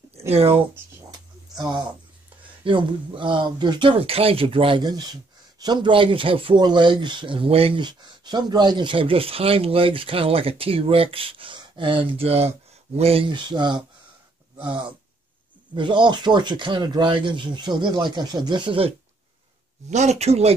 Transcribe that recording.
You know, there's different kinds of dragons. Some dragons have four legs and wings. Some dragons have just hind legs, kind of like a T-Rex, and wings. There's all sorts of kind of dragons, and so then, like I said, this is not a two-legged.